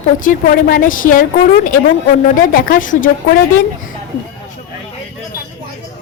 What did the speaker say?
প্রচুর পরিমাণে শেয়ার করুন এবং অন্যদের দেখার সুযোগ করে দিন।